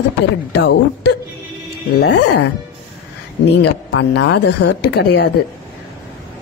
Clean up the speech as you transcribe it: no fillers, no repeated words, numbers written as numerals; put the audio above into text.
பேர் டவுட் இல்லை. நீங்கள் பண்ணாத ஹர்ட் கிடையாது.